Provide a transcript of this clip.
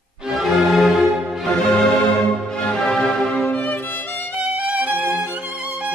(no speech)